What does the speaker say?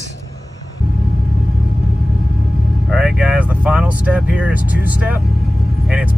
All right, guys, the final step here is two-step, and it's